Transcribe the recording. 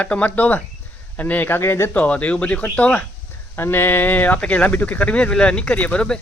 આટો મારતો હોવા અને કાગળિયા દેતો હોવા, તો એવું બધું કરતો હોવા. અને આપણે કંઈ લાંબી ટૂંકી કરવી નથી, એટલે નીકળીએ, બરોબર.